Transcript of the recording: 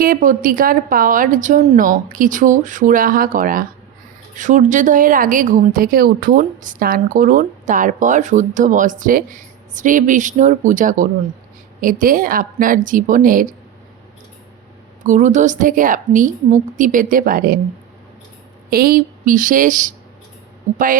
প্রতিকার পাওয়ার জন্য কিছু সুরাহা করা। সূর্যোদয়ের আগে ঘুম থেকে উঠুন, স্নান করুন, তারপর শুদ্ধ বস্ত্রে শ্রী বিষ্ণুর পূজা করুন। এতে আপনার জীবনের গুরুদোষ থেকে আপনি মুক্তি পেতে পারেন। এই বিশেষ উপায়।